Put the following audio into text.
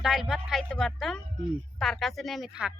ডাইল ভাত খাইতে পারতাম, তার কাছে নিয়ে আমি থাকতাম।